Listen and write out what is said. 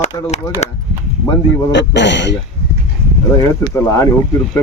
ಮಾತಾಡೋದ್ರೊಳಗ ಮಂದಿ ಬದಲತ್ತ. ಹಂಗ ಅದ ಹೇಳ್ತಿರ್ತಲ್ಲ, ಆನೆ ಹೋಗ್ತಿರುತ್ತೆ.